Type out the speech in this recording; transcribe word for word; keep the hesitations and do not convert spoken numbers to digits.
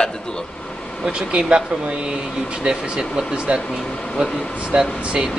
To do. Coach, you came back from a huge deficit. What does that mean? What does that say?